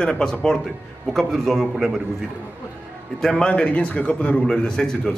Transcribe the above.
Tene pasaporte, bu ka pudi rezolvi problema di bu vida. I ten manga di jintis ku ka pudi regulariza se situason.